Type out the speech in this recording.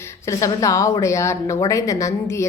சில சமயத்தில் ஆவுடையார், உடைந்த நந்தி.